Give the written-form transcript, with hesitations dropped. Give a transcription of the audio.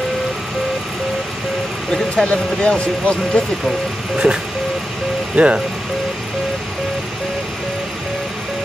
We can tell everybody else it wasn't difficult. Yeah.